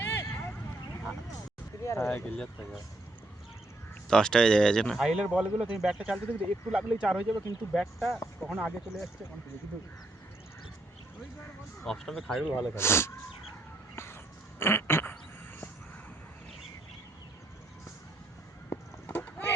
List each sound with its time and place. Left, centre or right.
0.0 s vehicle: left
1.8 s speech: left
2.1 s speech: centre
4.1 s speech: centre
4.9 s speech: centre
6.1 s speech: left
6.7 s speech: centre
7.7 s speech: centre
11.9 s speech: centre
12.5 s speech: left
12.7 s speech: left
13.9 s music: left
14.6 s duck: left
18.7 s a sound: left